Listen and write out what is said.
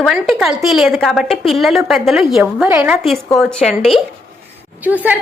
ఎటువంటి కల్తీ లేదు కాబట్టి పిల్లలు పెద్దలు ఎవరైనా తీసుకోవచ్చండి. చూసారు.